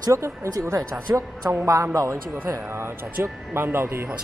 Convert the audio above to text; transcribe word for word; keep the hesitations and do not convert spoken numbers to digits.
Trước ấy, anh chị có thể trả trước trong ba năm đầu, anh chị có thể uh, trả trước ba năm đầu thì họ.